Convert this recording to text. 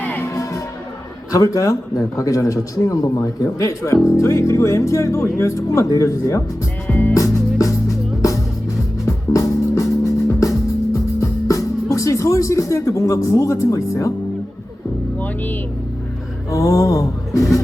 가볼까요? 네, 가기 전에 저 튜닝 한 번만 할게요. 네, 좋아요. 저희 그리고 MTR도 in-ear에서 조금만 내려주세요. 혹시 서울시립대학교 뭔가 구호 같은 거 있어요? 원이. 어.